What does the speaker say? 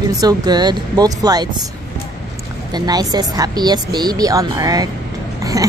Been so good. Both flights. The nicest, happiest baby on earth.